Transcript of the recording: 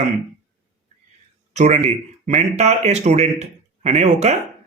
చూడండి, మెంటార్ ఏ స్టూడెంట్ అనే ఒక